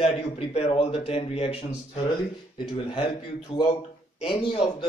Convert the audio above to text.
That you prepare all the 10 reactions thoroughly. It will help you throughout any of the